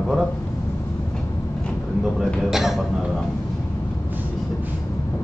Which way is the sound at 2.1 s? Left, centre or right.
Centre.